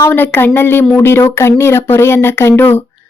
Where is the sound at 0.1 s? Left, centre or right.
Left.